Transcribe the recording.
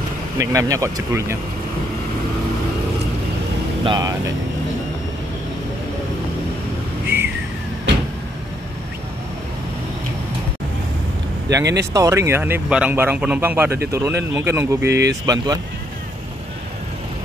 Nickname-nya kok judulnya. Nah, ini. Yang ini storing ya, ini barang-barang penumpang pada diturunin, mungkin nunggu bis bantuan.